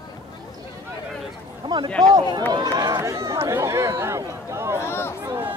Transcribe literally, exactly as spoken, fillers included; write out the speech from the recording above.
Come on, Nicole. Come on, Nicole.